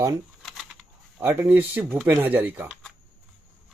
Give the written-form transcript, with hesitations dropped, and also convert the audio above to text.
গান। আর একটা নিয়ে এসেছি ভূপেন হাজারিকা।